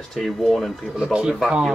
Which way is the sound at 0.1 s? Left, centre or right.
Centre.